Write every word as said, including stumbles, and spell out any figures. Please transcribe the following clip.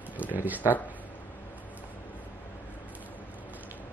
Udah restart.